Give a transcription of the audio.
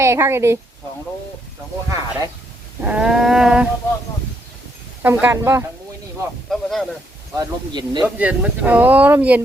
คักดี 2 โล 2 โล 5ได้ ทำกันบ่ ทางมุ้ยนี่บ่ ธรรมชาตินะ ว่าลมเย็นเด้ ลมเย็นมันจะ โอ้ลมเย็น